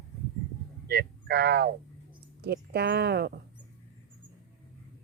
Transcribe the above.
79 79